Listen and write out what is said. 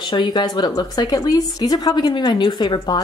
Show you guys what it looks like at least. These are probably gonna be my new favorite bottoms.